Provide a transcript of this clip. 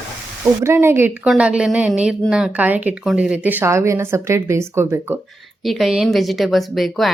ಒಗ್ಗರಣೆಗೆ ಇಟ್ಕೊಂಡಾಗ್ಲೇ ನೀರನ್ನ ಕಾಯಕ್ಕೆ ಇಟ್ಕೊಂಡು ಈ ರೀತಿ ಶಾವಿಗೆನ ಸಪ್ರೇಟ್ ಬೇಯಿಸ್ಕೋಬೇಕು. ಈಗ ಏನು ವೆಜಿಟೇಬಲ್ಸ್ ಬೇಕು.